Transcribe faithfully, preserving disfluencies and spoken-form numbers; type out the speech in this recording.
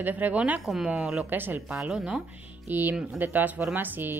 De fregona como lo que es el palo, ¿no? Y de todas formas, si